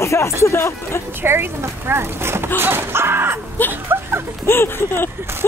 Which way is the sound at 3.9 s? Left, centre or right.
Right.